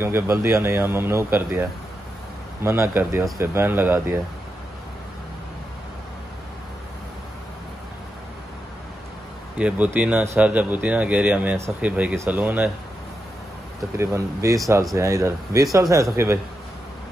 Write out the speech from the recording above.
क्योंकि बल्दिया ने यहाँ ममनू कर दिया है, मना कर दिया, उस पर बैन लगा दिया है। ये बुतीना, शारजा बुतीना के एरिया में सखी भाई की सलून है। तकरीबन 20 साल से हैं इधर। 20 साल से हैं सखी भाई?